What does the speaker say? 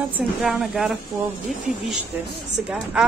Централна гара в Пловдив и вижте сега.